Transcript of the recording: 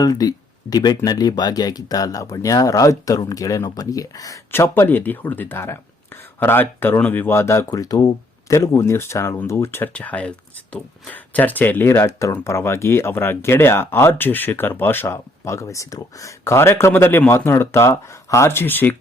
ಡಿಬೇಟ್ನಲ್ಲಿ ಭಾಗಿಯಾಗಿದ್ದ ಲಾವಣ್ಯ ರಾಜ್ ತರುಣ್ ಗೆಳೆಯನೊಬ್ಬನಿಗೆ ಚಪ್ಪಲಿಯಲ್ಲಿ ಹೊಡೆದಿದ್ದಾರೆ. ರಾಜ್ ತರುಣ್ ವಿವಾದ ಕುರಿತು ತೆಲುಗು ನ್ಯೂಸ್ ಚಾನೆಲ್ ಒಂದು ಚರ್ಚೆ ಆಯೋಜಿಸಿತ್ತು. ಚರ್ಚೆಯಲ್ಲಿ ರಾಜ್ ತರುಣ್ ಪರವಾಗಿ ಅವರ ಗೆಳೆಯ ಆರ್ಜೆ ಶೇಖರ್ ಬಾಷಾ ಭಾಗವಹಿಸಿದರು. ಕಾರ್ಯಕ್ರಮದಲ್ಲಿ ಮಾತನಾಡುತ್ತಾ ಆರ್ಜೆ.